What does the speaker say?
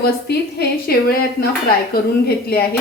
व्यवस्थित हे शेवळे आहेत ना फ्राय करून घेतले आहे.